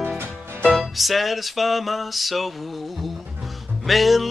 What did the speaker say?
Satisfy my soul. Man.